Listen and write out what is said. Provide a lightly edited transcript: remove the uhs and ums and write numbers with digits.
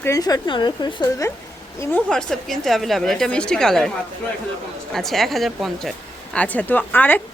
Screenshot নিয়ে order করে ফেলবেন। ইমো হোয়াটসঅ্যাপ কিন্তু অ্যাভেলেবেল। এটা মিষ্টি কালার। মাত্র 1050। আচ্ছা, 1050। আচ্ছা, তো আরেক।